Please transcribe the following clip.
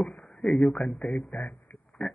You can take that.